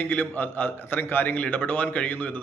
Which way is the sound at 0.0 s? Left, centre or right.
Left.